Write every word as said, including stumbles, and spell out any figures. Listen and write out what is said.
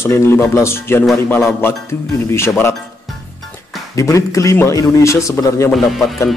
Senin lima belas Januari malam waktu Indonesia Barat. Di menit kelima, Indonesia sebenarnya mendapatkan